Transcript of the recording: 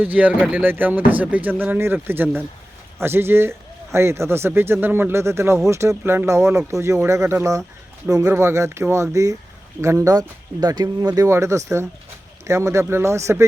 GR काढलेला आहे, त्यामध्ये सफेद चंदन आणि रक्तचंदन असे जे आहेत. आता सफेद चंदन म्हटलं तर त्याला होस्ट प्लांट लावावा लागतो, जे ओढ्याकाठाला, डोंगर भागात किंवा अगदी घंडात दाटीमध्ये वाढत असतं. त्यामध्ये आपल्याला सफेद.